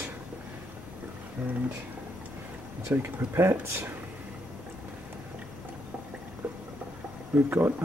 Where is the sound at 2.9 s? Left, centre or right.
Right.